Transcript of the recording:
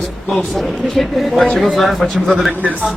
Kutlu olsun. Maçımız var. Maçımıza da bekleriz.